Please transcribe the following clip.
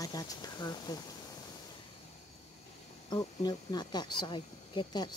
That's perfect. Oh, nope, not that side. Get that.